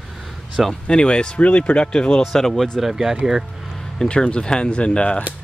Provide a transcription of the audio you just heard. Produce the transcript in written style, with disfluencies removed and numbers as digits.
So anyways, really productive little set of woods that I've got here in terms of hens and